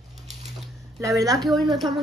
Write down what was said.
La verdad que hoy no estamos.